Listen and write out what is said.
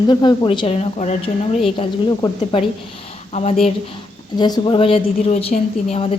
সুন্দরভাবে পরিচালনা করার জন্য আমরা এই কাজগুলো করতে পারি। আমাদের যা সুপারভাইজার দিদি রয়েছেন, তিনি আমাদের।